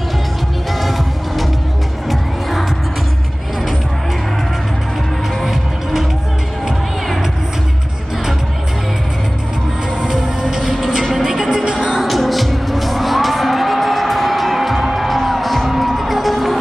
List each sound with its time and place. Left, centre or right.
0.7 s music: centre
5.4 s music: centre
10.4 s music: centre
11.9 s music: centre